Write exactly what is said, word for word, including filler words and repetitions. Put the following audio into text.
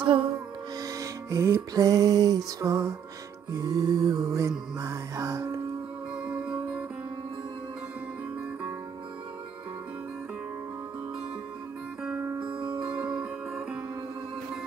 Heart, a place for you in my heart.